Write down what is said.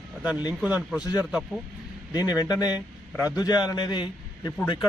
దాని లింకు, దాని ప్రొసీజర్ తప్పు. దీన్ని వెంటనే రద్దు చేయాలనేది ఇప్పుడు ఇక్కడ.